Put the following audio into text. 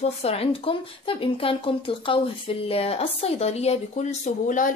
متوفر عندكم فبإمكانكم تلقوه في الصيدلية بكل سهولة.